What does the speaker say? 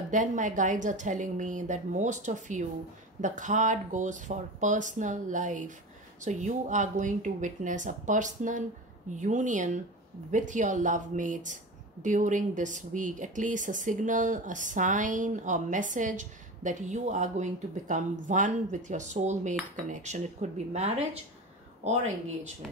Then my guides are telling me that most of you, the card goes for personal life. So you are going to witness a personal union with your love mates during this week. At least a signal, a sign, a message that you are going to become one with your soulmate connection. It could be marriage or engagement.